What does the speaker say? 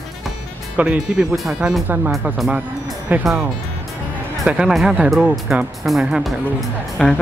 กรณีที่เป็นผู้ชายถ้านุ่งสั้นมาก็สามารถให้เข้า แต่ข้างในห้ามถ่ายรูปครับ ข้างในห้ามถ่ายรูป